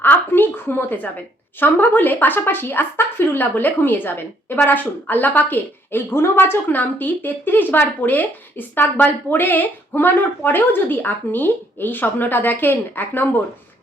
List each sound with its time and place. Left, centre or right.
0.0 s speech: left